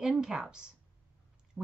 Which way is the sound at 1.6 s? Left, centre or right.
Centre.